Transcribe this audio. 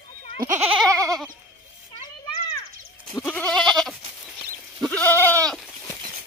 (no speech)